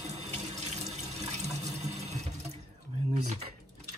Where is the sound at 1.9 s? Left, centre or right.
Right.